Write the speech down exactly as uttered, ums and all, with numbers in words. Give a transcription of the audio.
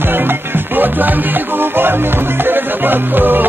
Kodwa ngikubona ukusebenza kwakho.